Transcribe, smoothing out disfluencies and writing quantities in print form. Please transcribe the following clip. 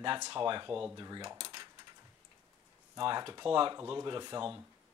That's how I hold the reel. Now I have to pull out a little bit of film.